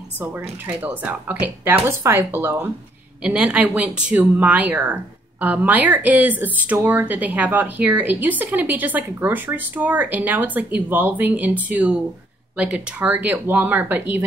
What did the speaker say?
So we're gonna try those out. Okay, that was Five Below. And then I went to Meijer. Meijer is a store that they have out here. It used to kind of be just like a grocery store, and now it's like evolving into like a Target, Walmart, but even